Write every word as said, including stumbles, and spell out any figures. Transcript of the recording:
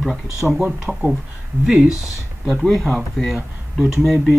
Bracket. So I'm going to talk of this that we have there dot maybe.